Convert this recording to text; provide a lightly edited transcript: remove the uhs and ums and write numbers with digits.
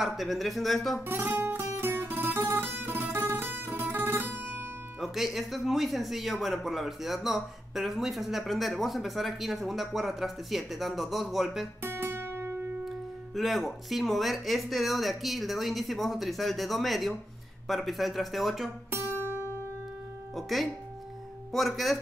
Parte vendría siendo esto. Ok, esto es muy sencillo, bueno, por la velocidad no, pero es muy fácil de aprender. Vamos a empezar aquí en la segunda cuerda, traste 7, dando dos golpes. Luego, sin mover este dedo de aquí, el dedo índice, vamos a utilizar el dedo medio para pisar el traste 8. Ok, porque después